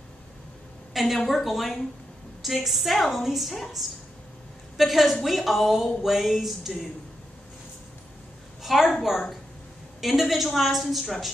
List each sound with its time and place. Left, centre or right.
0.9 s a woman's voice: centre
8.6 s a woman's voice: centre
9.9 s a woman's voice: centre